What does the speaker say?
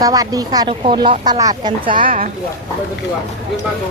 สวัสดีค่ะทุกคนเลาะตลาดกันจ้า